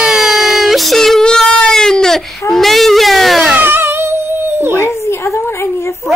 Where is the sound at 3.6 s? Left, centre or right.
Right.